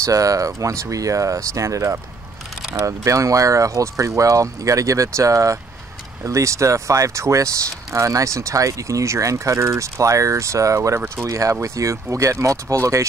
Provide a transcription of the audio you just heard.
Once we stand it up. The baling wire holds pretty well. You got to give it at least 5 twists, nice and tight. You can use your end cutters, pliers, whatever tool you have with you. We'll get multiple locations.